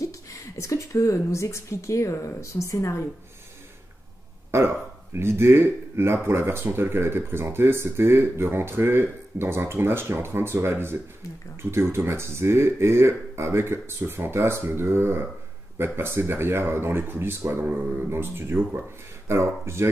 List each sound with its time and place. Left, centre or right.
0.6 s speech: left
4.5 s speech: right